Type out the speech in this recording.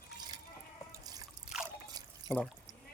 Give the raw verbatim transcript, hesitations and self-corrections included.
കണ്ടോ?